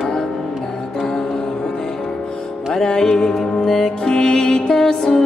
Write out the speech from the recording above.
あんな顔で笑い泣き出す。